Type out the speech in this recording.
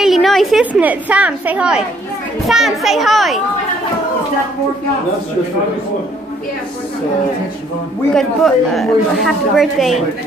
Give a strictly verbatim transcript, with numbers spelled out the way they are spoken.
Really nice, isn't it? Sam, say hi. Sam, say hi. Good, uh, happy birthday.